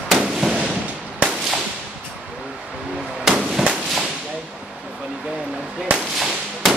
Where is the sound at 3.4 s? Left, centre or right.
Centre.